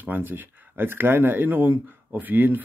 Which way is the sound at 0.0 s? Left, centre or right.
Right.